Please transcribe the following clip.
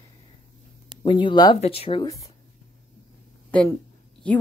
When you love the truth, then you